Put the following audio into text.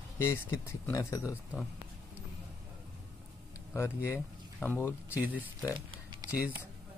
ये इसकी थिकनेस है दोस्तों। और ये अमूल चीज़।